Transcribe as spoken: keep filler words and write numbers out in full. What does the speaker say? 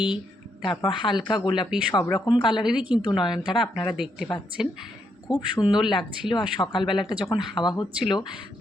তারপর হালকা গোলাপি, সব রকম কালারেরই কিন্তু নয়নতারা আপনারা দেখতে পাচ্ছেন। খুব সুন্দর লাগছিল। আর সকালবেলাটা যখন হাওয়া হচ্ছিল।